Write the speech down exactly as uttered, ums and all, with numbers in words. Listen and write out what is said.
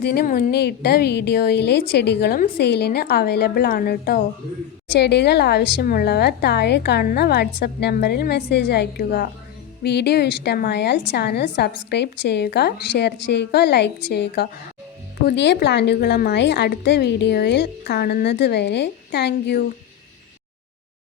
ഇതിന് മുന്നേ ഇട്ട വീഡിയോയിലെ ചെടികളും സെയിലിന് അവൈലബിൾ ആണ് കേട്ടോ. ചെടികൾ ആവശ്യമുള്ളവർ താഴെ കാണുന്ന വാട്സപ്പ് നമ്പറിൽ മെസ്സേജ് അയയ്ക്കുക. വീഡിയോ ഇഷ്ടമായാൽ ചാനൽ സബ്സ്ക്രൈബ് ചെയ്യുക, ഷെയർ ചെയ്യുക, ലൈക്ക് ചെയ്യുക. പുതിയ പ്ലാന്റുകളുമായി അടുത്ത വീഡിയോയിൽ കാണുന്നത് വരെ thank.